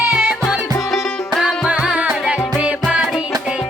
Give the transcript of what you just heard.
বন্ধু আমার আসবে বাড়িতে।